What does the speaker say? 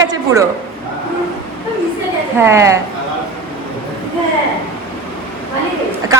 গেছে পুরো। হ্যাঁ।